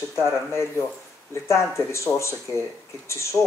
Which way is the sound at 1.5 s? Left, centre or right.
Left.